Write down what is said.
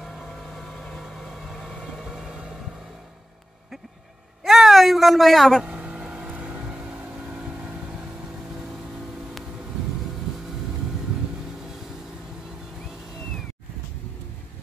Yeah, you got my.